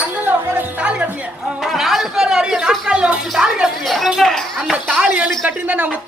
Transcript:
அண்ணன்ல உட்கார வச்சு தாலி கட்டுறீங்க. 4 பேர் அரிய நாற்காலியில வச்சு தாலி கட்டுறீங்க. அந்த தாலி எனக்கு கட்டிருந்தா நான் உங்க.